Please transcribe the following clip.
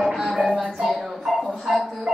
アルマジロ、琥珀。